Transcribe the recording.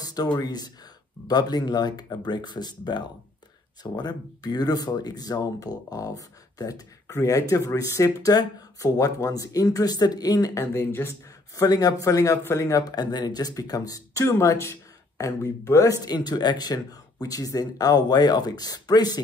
Stories bubbling like a breakfast bell. So what a beautiful example of that creative receptor for what one's interested in, and then just filling up, filling up, filling up, and then it just becomes too much and we burst into action, which is then our way of expressing.